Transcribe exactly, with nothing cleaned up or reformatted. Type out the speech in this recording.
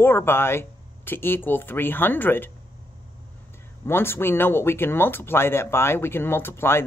By to equal three hundred. Once we know what we can multiply that by, we can multiply